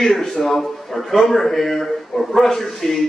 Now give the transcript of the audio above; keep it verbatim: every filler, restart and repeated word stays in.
Herself or comb her hair or brush her teeth.